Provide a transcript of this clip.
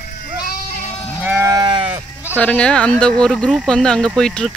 பாருங்க, அந்த ஒரு குரூப் வந்து அங்கே போயிட்டுருக்கு.